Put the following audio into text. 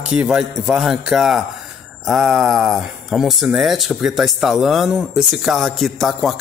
Aqui vai arrancar a homocinética, porque tá instalando. Esse carro aqui tá com a